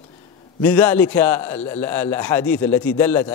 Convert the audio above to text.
من ذلك الأحاديث التي دلت.